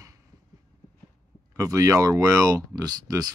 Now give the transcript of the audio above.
Hopefully y'all are well this